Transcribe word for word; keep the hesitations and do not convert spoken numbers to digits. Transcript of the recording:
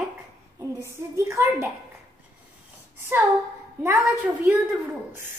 And this is the card deck. So now let's review the rules.